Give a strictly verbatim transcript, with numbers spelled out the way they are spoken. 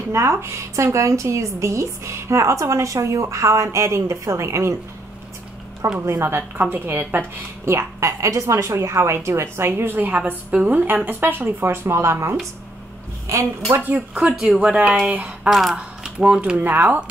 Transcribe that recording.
Now, so I'm going to use these, and I also want to show you how I'm adding the filling. I mean, it's probably not that complicated, but yeah, I, I just want to show you how I do it. So I usually have a spoon, um, especially for smaller amounts. And what you could do, what I uh, won't do now,